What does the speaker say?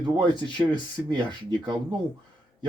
Відбувається через смежників. Ну,